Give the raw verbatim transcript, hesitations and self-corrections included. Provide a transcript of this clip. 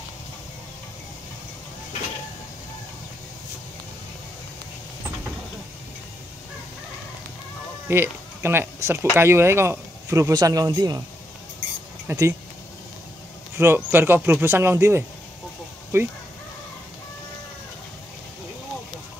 Iki kena serbuk kayu ae kok brobosan kok ngendi, Mas? Endi? Bro, bar kok brobosan kok ngendi we? Kuwi.